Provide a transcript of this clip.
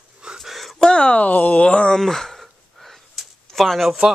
Well, Final